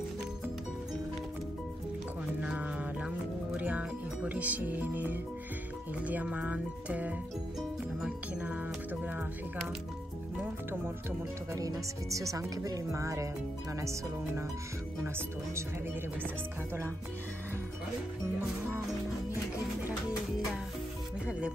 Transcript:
Con l'anguria, i cuoricini, il diamante, la macchina fotografica. Molto molto molto carina, sfiziosa anche per il mare, non è solo un astuccio. Fai vedere questa scatola. Mamma mia, che meraviglia! Mi fai vedere?